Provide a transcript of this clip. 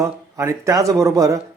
आणि त्याचबरोबर.